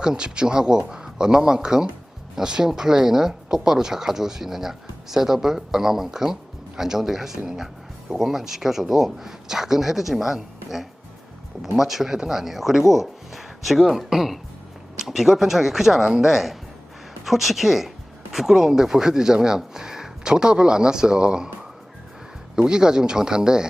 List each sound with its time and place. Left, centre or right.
0.0 s speech: right
22.5 s speech: centre